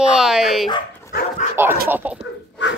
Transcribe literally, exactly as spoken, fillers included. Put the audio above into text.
Boy. Oh.